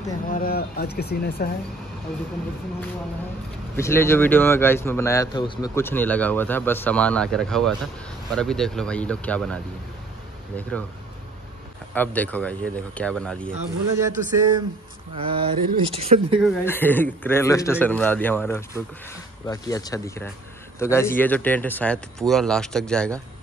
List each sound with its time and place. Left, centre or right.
0.3 s speech: left
3.7 s speech: centre
11.9 s speech: centre
13.5 s speech: centre
16.3 s speech: centre